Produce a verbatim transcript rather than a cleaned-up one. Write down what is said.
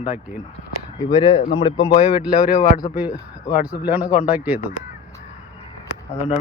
Contact ചെയ്യണം. ഇവർ നമ്മളിപ്പം പോയ വീട്ടിൽ അവർ വാട്സപ്പിൽ വാട്സപ്പിലാണ് കോണ്ടാക്ട് ചെയ്തത്. അതുകൊണ്ടാണ്.